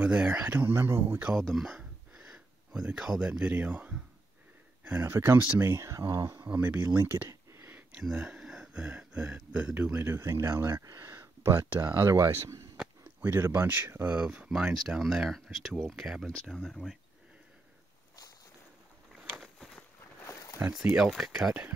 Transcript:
Over there, I don't remember what we called them, what we called that video. And if it comes to me, I'll maybe link it in the doobly-doo thing down there. But otherwise, we did a bunch of mines down there. There's two old cabins down that way. That's the elk cut.